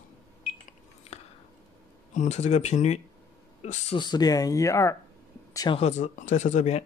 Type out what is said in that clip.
我们测这个频率40.12千赫兹，再测这边。